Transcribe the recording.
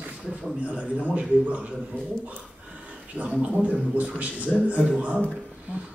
Ce serait formidable. Alors évidemment, je vais voir Jeanne Moreau. Je la rencontre, elle me reçoit chez elle, adorable.